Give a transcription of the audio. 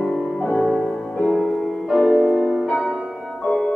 (no speech)